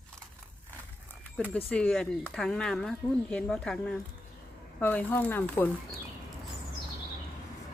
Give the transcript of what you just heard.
เพิ่นก็ซื้ออันถังน้ำมาพุ่นเห็นบ่ถังน้ำ เอาไว้ห้องน้ำฝน